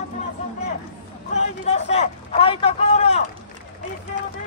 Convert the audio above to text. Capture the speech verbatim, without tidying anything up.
ってますんで、声に出してファイトコールを一斉の。